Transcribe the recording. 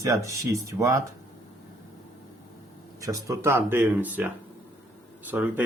56 Вт. Частота, дивимося, 49.